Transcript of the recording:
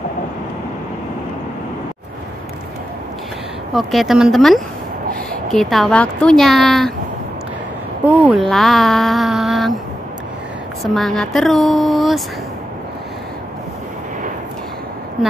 Oke teman-teman, kita waktunya pulang. Semangat terus.